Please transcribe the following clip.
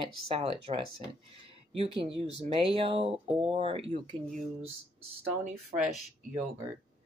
Salad dressing. You can use mayo or you can use Stoney Fresh yogurt.